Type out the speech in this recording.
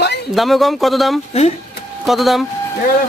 দামে কম। কত দাম? কত দাম?